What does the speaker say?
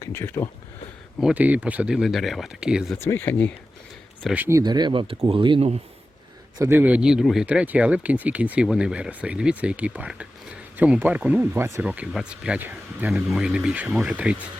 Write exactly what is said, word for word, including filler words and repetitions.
Чи хто. От і посадили дерева. Такі зацвихані, страшні дерева в таку глину. Садили одні, другі, треті, але в кінці кінців вони виросли. І дивіться, який парк. Цьому парку, ну, двадцять років, двадцять п'ять, я не думаю, не більше, може, тридцять.